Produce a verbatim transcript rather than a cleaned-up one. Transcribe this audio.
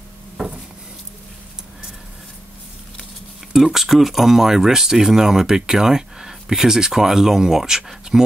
Looks good on my wrist, even though I'm a big guy, because it's quite a long watch. It's more